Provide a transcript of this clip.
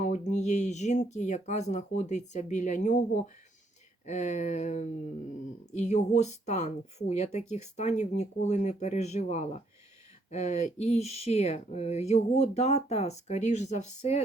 Однієї жінки, яка знаходиться біля нього, і його стан. Фу, я таких станів ніколи не переживала. І ще його дата, скоріш за все,